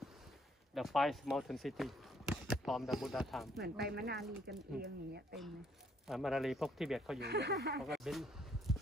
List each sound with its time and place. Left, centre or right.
0.7 s speech: centre
3.8 s speech: right
6.0 s speech: centre
7.2 s speech: right
7.8 s a sound: centre